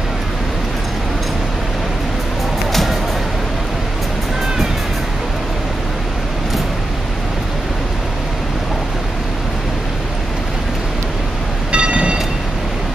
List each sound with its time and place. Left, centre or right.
2.7 s music: centre
11.7 s train: right